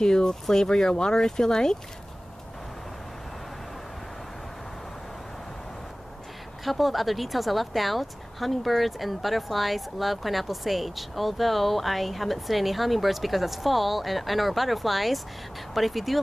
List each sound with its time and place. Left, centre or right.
0.0 s speech: left
6.6 s speech: centre